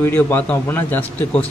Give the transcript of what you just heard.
Video பார்த்தோம் அப்படின்னா just.